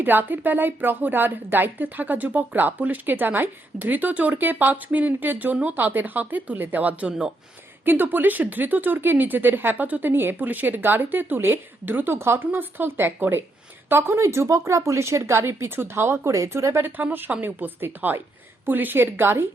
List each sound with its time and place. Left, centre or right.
0.0 s a woman's voice: right
14.2 s speech: right
16.8 s a woman's voice: right